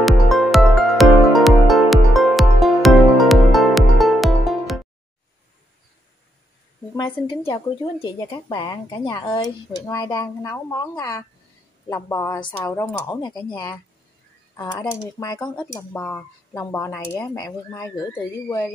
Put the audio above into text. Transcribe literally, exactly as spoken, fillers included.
Nguyệt Mai xin kính chào cô chú anh chị và các bạn, cả nhà ơi. Nguyệt Mai đang nấu món à, lòng bò xào rau ngổ nè cả nhà. À, ở đây Nguyệt Mai có ít lòng bò. Lòng bò này á, mẹ Nguyệt Mai gửi từ dưới quê.